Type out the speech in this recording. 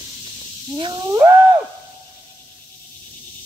Woo!